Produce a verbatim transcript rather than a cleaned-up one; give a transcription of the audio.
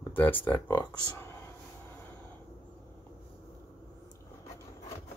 But that's that box.